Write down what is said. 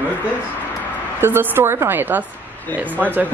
Move this? Does the store open? Oh, yeah, it does. It slides open.